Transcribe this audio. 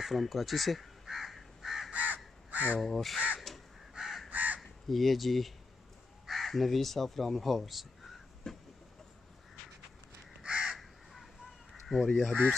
From Karachi से, और ये जी नवीस साहब फ्रॉम लाहौर से, और ये हबीब।